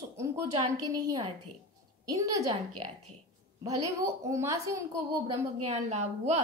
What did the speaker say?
उनको जान के नहीं आए थे, इंद्र जान के आए थे। भले वो उमा से उनको वो ब्रह्म ज्ञान लाभ हुआ।